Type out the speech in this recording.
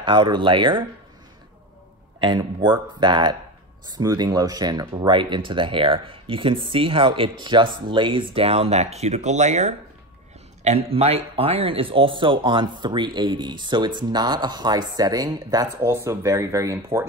Outer layer and work that smoothing lotion right into the hair. You can see how it just lays down that cuticle layer. And my iron is also on 380, so it's not a high setting. That's also very, very important.